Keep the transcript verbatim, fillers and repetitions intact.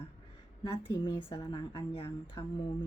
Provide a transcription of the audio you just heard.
นัตถิเมสรณังอัญญัง ธัมโมเม